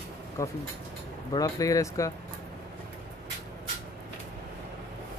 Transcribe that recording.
काफ़ी बड़ा फ्लेयर है इसका।